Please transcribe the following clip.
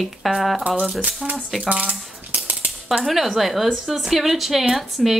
All of this plastic off. But who knows, like, let's just give it a chance.